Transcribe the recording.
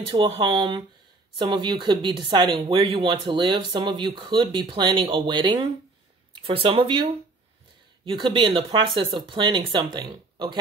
Into a home. Some of you could be deciding where you want to live. Some of you could be planning a wedding. For some of you, you could be in the process of planning something.